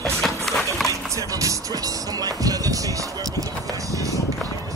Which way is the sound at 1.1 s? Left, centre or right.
Right.